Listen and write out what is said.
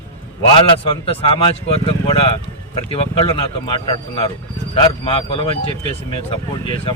వాళ్ళ సొంత సామాజిక వర్గం కూడా ప్రతి ఒక్కళ్ళు నాతో మాట్లాడుతున్నారు, సార్ మా కులం అని చెప్పేసి మేము సపోర్ట్ చేశాం.